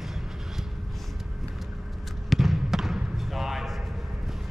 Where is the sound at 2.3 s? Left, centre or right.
Centre.